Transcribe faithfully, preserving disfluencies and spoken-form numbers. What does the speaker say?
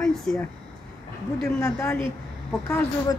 Будемо надалі показувати.